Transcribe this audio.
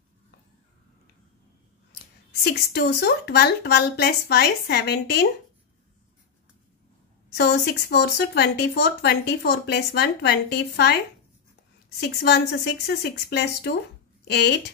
6 twos 12, 12 plus 5 17. So 6 fours 24, 24 plus 1 25, 6 ones 6, 6 plus 2 8.